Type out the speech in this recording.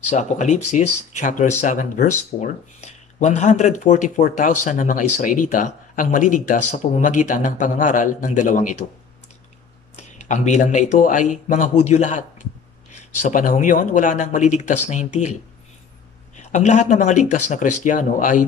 Sa Apokalipsis chapter 7 verse 4, 144,000 na mga Israelita ang maliligtas sa pamamagitan ng pangangaral ng dalawang ito. Ang bilang na ito ay mga Hudyo lahat. Sa panahong iyon, wala nang maliligtas na Hentil. Ang lahat ng mga ligtas na Kristiyano ay